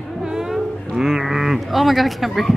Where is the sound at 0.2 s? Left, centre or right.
Centre.